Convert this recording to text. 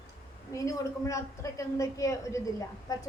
മീൻ കൊടുക്കുമ്പോൾ അത്രയ്ക്ക് അങ്ങോട്ടേക്ക് ഒരിതില്ല. പച്ച.